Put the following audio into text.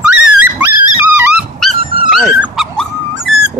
Hi.